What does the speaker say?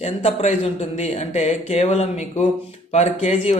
ఎంత ప్రైస్ ఉంటుంది అంటే కేవలం మీకు పర్ కేజీ.